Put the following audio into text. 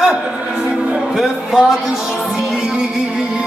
Pe' fà.